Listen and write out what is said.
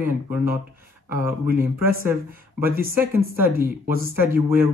And were not really impressive. But the second study was a study where